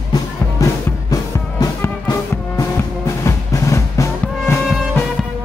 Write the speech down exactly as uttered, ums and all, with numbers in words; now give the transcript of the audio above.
(no speech)